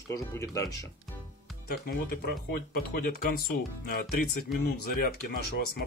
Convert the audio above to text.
Что же будет дальше. Так, ну вот и подходит к концу 30 минут зарядки нашего смартфона.